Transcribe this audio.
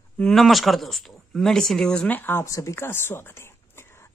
नमस्कार दोस्तों, medicine reviews में आप सभी का स्वागत है।